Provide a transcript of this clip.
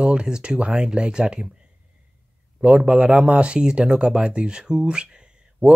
His two hind legs at him. Lord Balarama seized Dhenuka by these hoofs, whirled